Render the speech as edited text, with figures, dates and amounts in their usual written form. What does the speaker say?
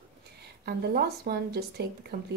And the last one, just take the complete